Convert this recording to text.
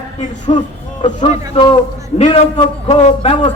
একটি সুস্থ, সুষ্ঠু, নিরপেক্ষ ব্যবস্থা।